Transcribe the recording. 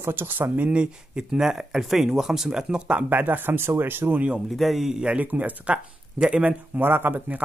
تخصم مني 2500 نقطة بعد 25 يوم. لذلك عليكم يا أصدقاء دائما مراقبة نقاط.